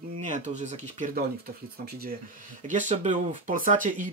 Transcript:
Nie, to już jest jakiś pierdolnik w tej chwili, co tam się dzieje. Jak jeszcze był w Polsacie i